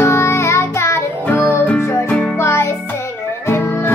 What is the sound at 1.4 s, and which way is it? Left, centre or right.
Music, left.